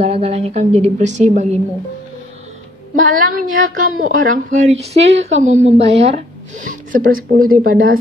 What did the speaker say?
Segala-galanya akan menjadi bersih bagimu. Malangnya kamu orang Farisi, kamu membayar 1/10 daripada